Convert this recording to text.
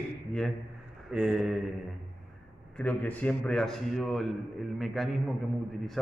Bien, creo que siempre ha sido el mecanismo que hemos utilizado.